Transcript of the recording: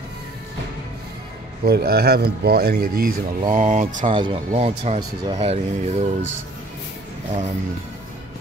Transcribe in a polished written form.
But I haven't bought any of these in a long time. It's been a long time since I had any of those.